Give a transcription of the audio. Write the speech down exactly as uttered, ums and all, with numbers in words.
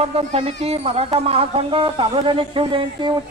वर्धन समिती, मराठा महासंघ, सार्वजनिक शिवजयंती.